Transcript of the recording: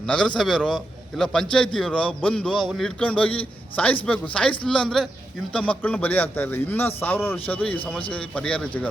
ನಗರಸಭೆಯವರು ಇಲ್ಲ ಪಂಚಾಯತಿಯವರು ಬಂದು ಅವನ್ನ ಹಿಡ್ಕೊಂಡೋಗಿ ಸಾಯಿಸಬೇಕು. ಸಾಯಿಸಲಿಲ್ಲ ಅಂದರೆ ಇಂಥ ಮಕ್ಕಳನ್ನ ಬಲಿ ಆಗ್ತಾ ಇದ್ದಾರೆ. ಇನ್ನೂ ಸಾವಿರಾರು ವರ್ಷ ಆದರೂ ಈ ಸಮಸ್ಯೆ ಪರಿಹಾರ ಸಿಗಲ್ಲ.